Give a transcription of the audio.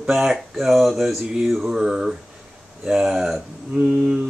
Back, those of you who are